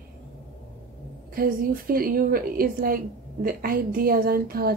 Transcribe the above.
Because you feel it's like the ideas and thoughts.